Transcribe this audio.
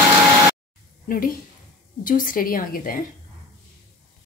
ನೋಡಿ, juice ready ಆಗಿದೆ.